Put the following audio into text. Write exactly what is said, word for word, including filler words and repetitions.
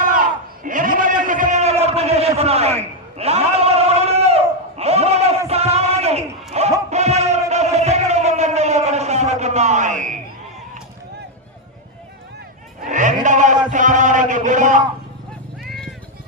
ఇరవై సెకండ్లు పూర్తి చేసుకున్నాయి. నాలుగవ రౌండ్లో మూడవ స్థానానికి ముప్పై ఒక్క సెకండ్లు ముందంజలో కొనసాగుతున్నాయి. రెండవ స్థానానికి కూడా.